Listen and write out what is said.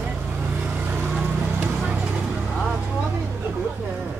아, 청와대 있는데 그 옆에.